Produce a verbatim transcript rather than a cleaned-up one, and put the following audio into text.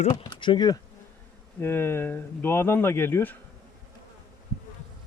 Çünkü e, doğadan da geliyor.